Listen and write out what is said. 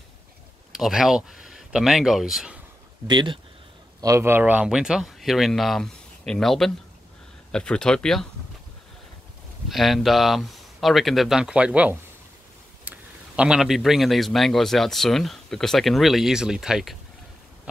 Of how the mangoes did over winter here in Melbourne at Fruitopia, and I reckon they've done quite well. I'm going to be bringing these mangoes out soon because they can really easily take.